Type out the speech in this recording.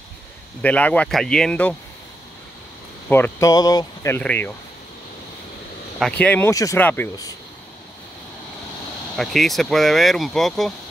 Del agua cayendo por todo el río. Aquí hay muchos rápidos. Aquí se puede ver un poco.